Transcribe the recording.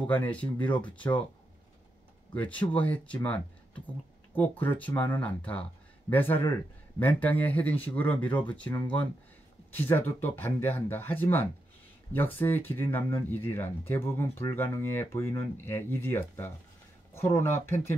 막무가내식 밀어붙여 치부했지만 꼭 그렇지만은 않다. 매사를 맨땅에 헤딩식으로 밀어붙이는 건 기자도 또 반대한다. 하지만 역사의 길이 남는 일이란 대부분 불가능해 보이는 일이었다. 코로나.